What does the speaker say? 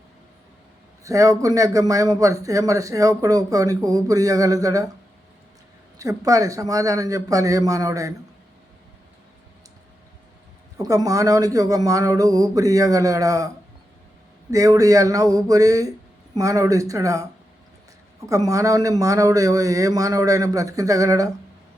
సేవకుని యొక్క మహిమపరిస్తే మరి సేవకుడు ఒకనికి ఊపిరి ఇవ్వగలుగుతాడా? చెప్పాలి, సమాధానం చెప్పాలి ఏ మానవుడైనా. ఒక మానవునికి ఒక మానవుడు ఊపిరి ఇవ్వగలడా? దేవుడు ఇవ్వాలన్నా ఊపిరి మానవుడు ఇస్తాడా? ఒక మానవుని మానవుడు ఏ మానవుడైనా బ్రతికించగలడా?